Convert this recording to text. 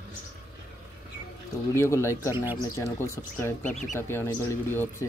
तो वीडियो को लाइक करना है, अपने चैनल को सब्सक्राइब कर दें ताकि आने वाली वीडियो आपसे।